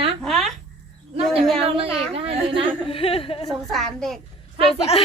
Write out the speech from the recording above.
ฮะ น่าจะเป็นรองนางเอกได้เลยนะ สงสารเด็ก ถ้า10